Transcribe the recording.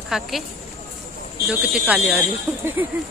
खा के दो कितनी काली आ रही हूँ।